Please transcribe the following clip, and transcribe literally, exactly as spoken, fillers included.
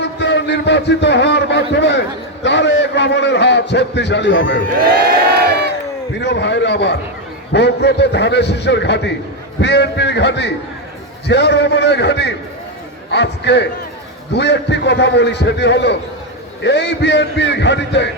নির্বাচিত হওয়ার মাধ্যমে তারেক রহমানের হাত শক্তিশালী হবে। প্রিয় ভাইরা আমার, বগুড়া তো ধানের শীষের ঘাঁটি, বিএনপির ঘাঁটি, জিয়াউর রহমানের ঘাঁটি। আজকে দুই একটি কথা বলি, সেটি হলো এই বিএনপির ঘাঁটিতে।